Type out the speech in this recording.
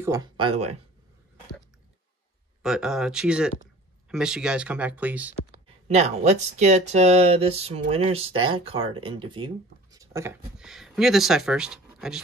Cool, by the way. But, Cheez-It, I miss you guys. Come back, please. Now, let's get this winner stat card into view. Okay. Near this side first. I just